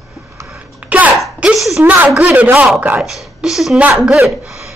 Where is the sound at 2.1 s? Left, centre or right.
Right.